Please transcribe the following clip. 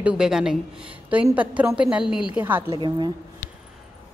डूबेगा नहीं। तो इन पत्थरों पे नल नील के हाथ लगे हुए हैं।